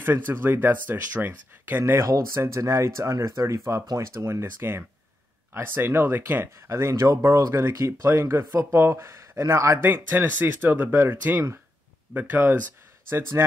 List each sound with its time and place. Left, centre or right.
0.3 s speech: right
9.8 s speech: right